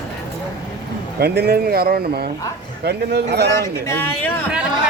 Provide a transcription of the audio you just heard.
Continuation అరవండి మా, continuation అరవండి.